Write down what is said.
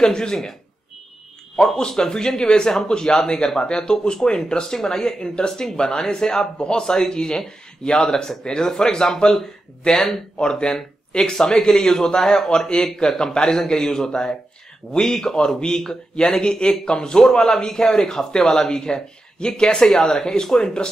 Confusing है और उस कंफ्यूजन की वजह से हम कुछ याद नहीं कर पाते हैं, तो उसको इंटरेस्टिंग बनाइए। इंटरेस्टिंग बनाने से आप बहुत सारी चीजें याद रख सकते हैं। जैसे for example then और then एक समय के लिए यूज होता है और एक कंपैरिजन के लिए यूज होता है। वीक और वीक यानी कि एक कमजोर वाला वीक है और एक हफ्ते वाला वीक है। ये कैसे याद रखें, इसको इंटरेस्टिंग।